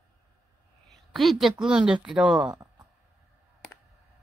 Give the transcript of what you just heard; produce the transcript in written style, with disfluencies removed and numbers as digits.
ついてくるんですけど。